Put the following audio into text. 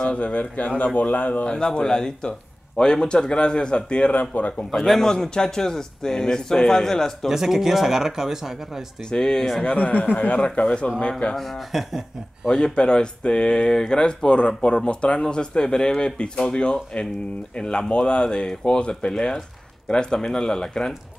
De ver que anda volado. Anda voladito. Oye, muchas gracias a Tierra por acompañarnos. Nos vemos, muchachos. Si son fans de las tortugas. Ya sé que quieres agarrar cabeza, agarra este. Sí, agarra cabeza Olmeca. No, no, no. Oye, pero gracias por mostrarnos este breve episodio en la moda de juegos de peleas. Gracias también al Alacrán.